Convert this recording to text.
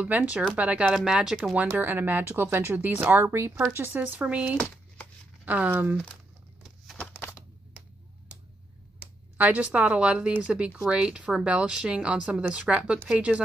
Adventure, but I got a Magic and Wonder and a Magical Adventure. These are repurchases for me. I just thought a lot of these would be great for embellishing on some of the scrapbook pages.